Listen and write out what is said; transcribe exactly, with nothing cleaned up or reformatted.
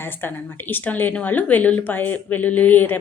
వేస్తాను అనమాట. ఇష్టం లేని వాళ్ళు వెల్లుల్లిపాయ వెల్లుల్లి.